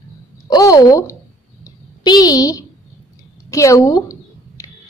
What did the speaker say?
O, P, Q.